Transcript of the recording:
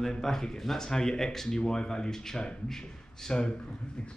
And then back again. That's how your x and your y values change. So, God, everything's